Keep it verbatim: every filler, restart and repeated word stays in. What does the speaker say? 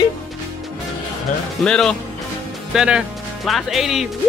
Middle, center, last eighty.